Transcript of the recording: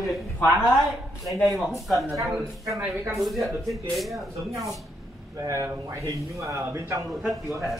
Thoáng đấy, lên đây mà hút cần là căn này với căn đối diện được thiết kế giống nhau về ngoại hình, nhưng mà ở bên trong nội thất thì có thể.